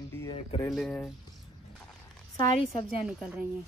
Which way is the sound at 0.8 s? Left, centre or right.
Centre.